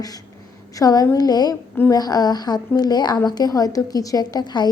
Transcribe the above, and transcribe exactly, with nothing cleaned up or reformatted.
সবাই মিলে হাত মিলে আমাকে হয়তো কিছু একটা খাইয়ে।